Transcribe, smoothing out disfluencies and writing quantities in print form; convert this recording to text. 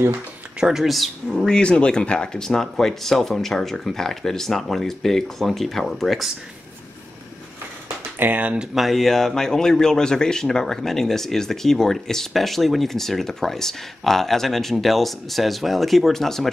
Charger's reasonably compact. It's not quite cell phone charger compact, but it's not one of these big clunky power bricks. And my only real reservation about recommending this is the keyboard, especially when you consider the price. As I mentioned, Dell says, well, the keyboard's not so much